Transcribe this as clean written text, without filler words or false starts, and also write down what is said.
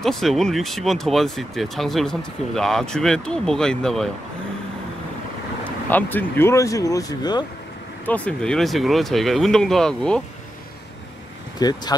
떴어요. 오늘 60원 더 받을 수 있대요. 장소를 선택해보세요. 아, 주변에 또 뭐가 있나봐요. 아무튼 이런 식으로 지금 떴습니다. 이런 식으로 저희가 운동도 하고 이렇게.